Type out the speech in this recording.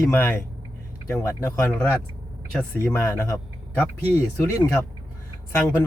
มาย จังหวัดนครราชสีมานะครับ กับพี่สุรินทร์ครับ สั่งเพิ่น